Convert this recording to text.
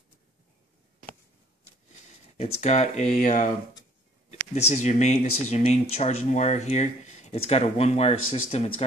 It's got a this is your main charging wire here. It's got a one wire system. It's got